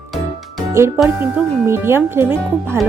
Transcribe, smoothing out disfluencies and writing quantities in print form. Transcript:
এরপর কিন্তু মিডিয়াম ফ্লেমে খুব ভালো।